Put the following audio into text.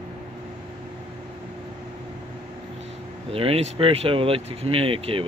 Are there any spirits that would like to communicate